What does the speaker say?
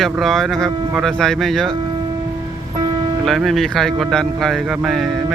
รียบร้อยนะครับ มอเตอร์ไซค์ไม่เยอะ เลยไม่มีใครกดดันใครก็ไม่